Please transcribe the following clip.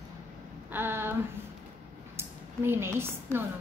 Mayonnaise. No.